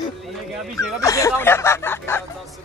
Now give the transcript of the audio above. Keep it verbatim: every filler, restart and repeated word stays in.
अभिषेक अभिषेक।